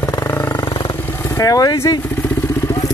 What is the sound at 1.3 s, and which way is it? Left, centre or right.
Speech, left.